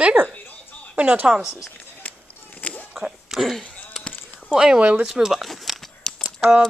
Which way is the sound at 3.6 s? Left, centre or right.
Left.